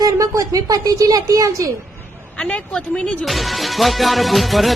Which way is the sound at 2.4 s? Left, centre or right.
Left.